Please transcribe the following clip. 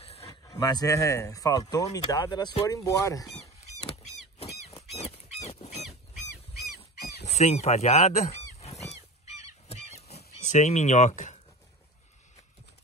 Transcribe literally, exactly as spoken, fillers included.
Mas é, faltou umidade, elas foram embora. Sem palhada, sem minhoca.